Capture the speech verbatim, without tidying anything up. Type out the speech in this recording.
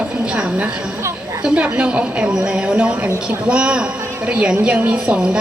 คำถามนะคะสำหรับน้องออมแอมแล้วน้องแอมคิดว่าเหรียญยังมีสอง